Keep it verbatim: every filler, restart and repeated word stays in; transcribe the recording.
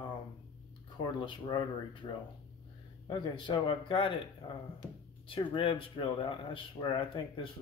Um, cordless rotary drill. Okay, so I've got it, uh, two ribs drilled out, and I swear I think this